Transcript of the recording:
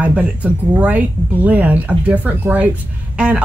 But it's a great blend of different grapes and